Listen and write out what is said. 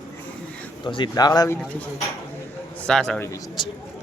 તો હજી દાળ આવી નથી, સાસ આવી ગઈ છે.